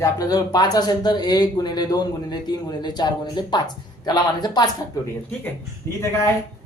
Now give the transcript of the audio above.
आपल्याजवळ पाच असेल तर 1 गुणिले 2 गुणिले 3 गुणिले 4 गुणिले 5, त्याला म्हणायचं 5 फॅक्टोरियल. ठीक आहे. इथे काय?